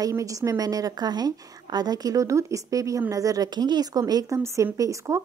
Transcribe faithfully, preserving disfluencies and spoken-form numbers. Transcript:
में जिसमें मैंने रखा है आधा किलो दूध, इस पे भी हम नज़र रखेंगे। इसको हम एकदम सिम पे इसको।